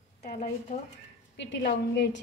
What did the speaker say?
त्याला इथं पिठी लावून घ्यायची.